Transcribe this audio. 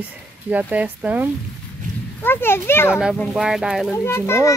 Já testamos. Você viu? Agora nós vamos guardar ela ali de novo.